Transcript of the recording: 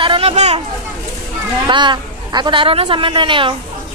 Rono, Pa. Pa, aku tak rono sampean rene yo.